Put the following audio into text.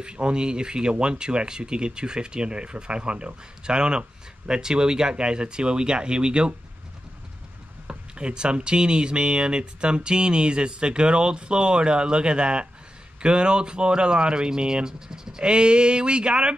Only if you get 1 2x, you could get 250 under it for 500. So I don't know. Let's see what we got, guys. Let's see what we got. Here we go. It's some teenies, man. It's some teenies. It's the good old Florida. Look at that. Good old Florida lottery, man. Hey, we got a